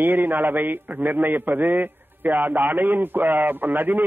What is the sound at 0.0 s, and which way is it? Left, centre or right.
A man's voice, right.